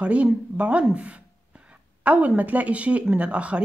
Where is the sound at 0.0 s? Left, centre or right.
Centre.